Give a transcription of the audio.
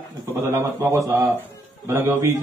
Nagpapasalamat po ako sa barangay official.